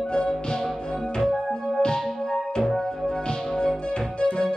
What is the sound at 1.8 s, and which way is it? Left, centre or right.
Music, centre.